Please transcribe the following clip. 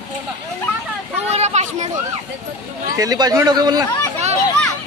पूरा 5 मिनट हो गए। जल्दी 5 मिनट हो गए बोलना।